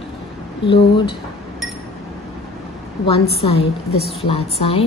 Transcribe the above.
Load one side, this flat side.